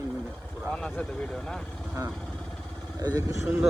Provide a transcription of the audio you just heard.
On আছে তো video না? হ্যাঁ, এই যে কি সুন্দর।